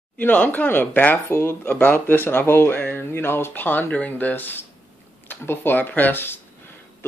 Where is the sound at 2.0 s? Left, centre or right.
Left.